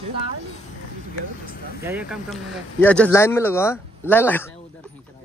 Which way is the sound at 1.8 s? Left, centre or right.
Centre.